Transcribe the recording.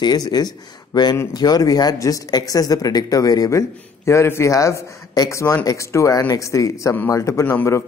Says is when here we had just x as the predictor variable. Here if we have x1, x2 and x3, some multiple number of